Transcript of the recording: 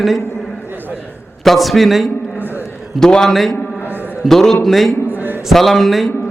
নেই, তাসবিহ নেই, দোয়া নেই, দরুদ নেই, সালাম নেই।